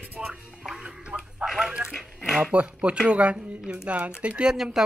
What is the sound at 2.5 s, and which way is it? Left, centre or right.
Speech, right.